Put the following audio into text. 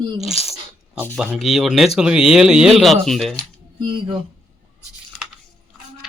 అబ్బా, ఈ ఒకటి నేర్చుకుంది, ఏలు ఏలు రాస్తుంది. ఇగో.